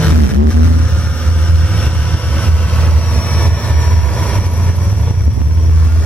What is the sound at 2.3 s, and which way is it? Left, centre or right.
Vehicle, left.